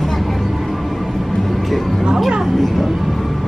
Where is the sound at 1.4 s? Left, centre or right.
Centre.